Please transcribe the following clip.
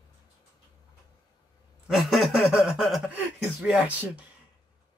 His reaction.